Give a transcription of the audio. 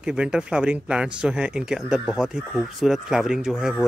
कि winter flowering plants जो हैं इनके अंदर बहुत ही खूबसूरत फ्लावरिंग जो है हो।